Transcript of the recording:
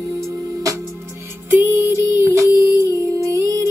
तेरी।